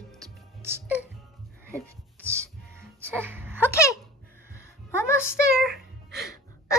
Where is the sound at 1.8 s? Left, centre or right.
Centre.